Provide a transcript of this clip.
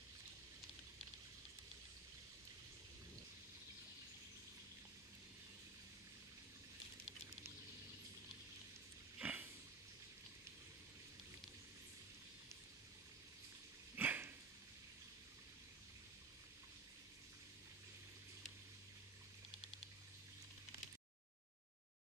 (no speech)